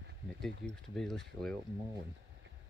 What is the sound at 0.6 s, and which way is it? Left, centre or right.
Speech, centre.